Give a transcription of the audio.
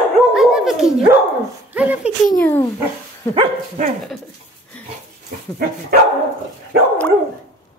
Hola, pequeño. Hola, pequeño.